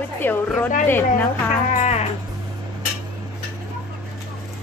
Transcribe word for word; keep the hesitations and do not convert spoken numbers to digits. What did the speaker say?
ก๋วยเตี๋ยวรสเด็ดนะคะ ค่ะ